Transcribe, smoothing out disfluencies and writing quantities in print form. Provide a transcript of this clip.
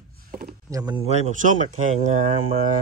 Giờ mình quay một số mặt hàng mà.